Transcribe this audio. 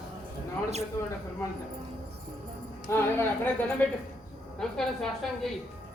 నావణ పెరుమాళ్. అక్కడే దండం పెట్టు, నమస్కారం, సాష్టాంగం చెయ్యి.